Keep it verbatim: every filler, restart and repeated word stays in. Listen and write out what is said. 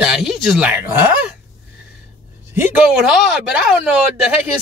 He's just like, huh? He going hard, but I don't know what the heck his.